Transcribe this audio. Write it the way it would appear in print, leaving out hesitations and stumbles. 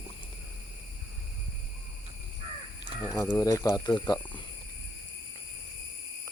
അതുവരെ കാത്തു നിൽക്കാം.